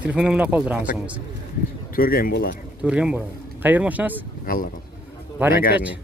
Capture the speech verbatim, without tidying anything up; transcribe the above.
Telefon nomerlar qoldiramiz bo'lmasa. To'rga ham bo'ladi. To'rga ham bo'ladi. Qayer mashinasi? G'allarol. Variantgachi?